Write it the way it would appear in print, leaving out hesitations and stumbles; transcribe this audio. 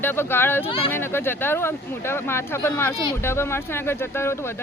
મોઢા પર ગાળ હલશો તમે, નકર જતા રહો. મોઢા માથા પર મારશો, મોઢા પર મારશો, નકર જતા રહો તો વધારે.